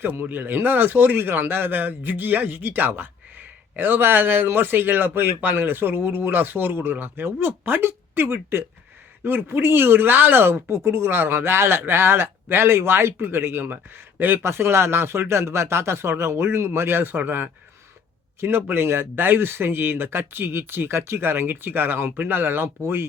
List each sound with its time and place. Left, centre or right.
0.0 s a man's voice: right